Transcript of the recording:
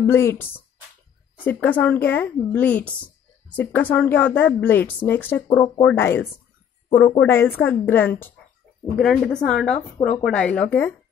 ब्लीट्स। SIP का sound क्या है? ब्लीट्स। सिप का साउंड क्या होता है? ब्लीट्स। नेक्स्ट है क्रोकोडाइल्स। क्रोकोडाइल्स का grunt. Grunt the sound of crocodile, okay.